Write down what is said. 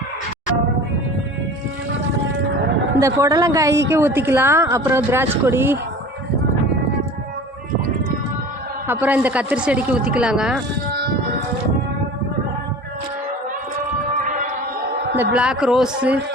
இந்த புடலங்காய்க்கு ஊற்றிக்கலாம். அப்புறம் திராட்சை கொடி, அப்புறம் இந்த கத்திரி செடிக்கு ஊற்றிக்கலாங்க. இந்த பிளாக் ரோஸு.